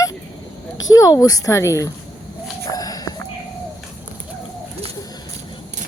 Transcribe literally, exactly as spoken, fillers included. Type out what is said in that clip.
কি অবস্থা রে।